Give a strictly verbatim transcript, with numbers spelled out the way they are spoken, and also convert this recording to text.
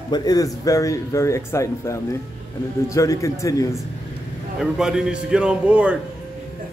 But it is very, very exciting, family. And the journey continues. Everybody needs to get on board.